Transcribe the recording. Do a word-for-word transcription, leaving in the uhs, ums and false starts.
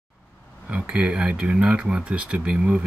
Okay, I do not want this to be moving.